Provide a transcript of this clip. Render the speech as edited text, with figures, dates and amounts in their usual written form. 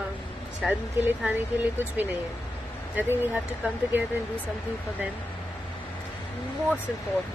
शायद उनके लिए खाने के लिए कुछ भी नहीं है। I think we have to come together and do something for them. Most important.